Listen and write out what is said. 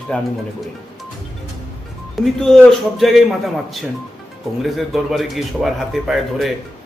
সেটা আমি মনে করি না। উনি তো সব জায়গায় মাথা মারছেন, কংগ্রেসের দরবারে গিয়ে সবার হাতে পায়ে ধরে।